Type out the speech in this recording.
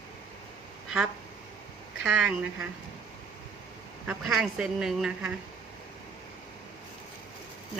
พับ ข้างนะคะ พับข้างเซนหนึ่งนะคะ